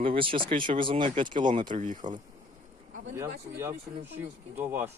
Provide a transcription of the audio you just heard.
Ви ще скажіть, що ви за мною 5 кілометрів їхали. А ви не бачили Я включив маячки? до вашого.